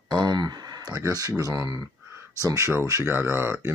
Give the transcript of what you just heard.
I guess she was on some show. She got